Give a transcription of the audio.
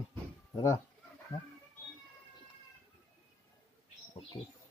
Tara. No? Okay.